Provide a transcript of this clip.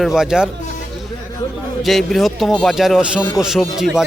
বাজার, যে বৃহত্তম বাজারে অসংখ্য সবজি।